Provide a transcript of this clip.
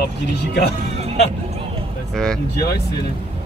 Dirigir carro. É. Um dia vai ser, né?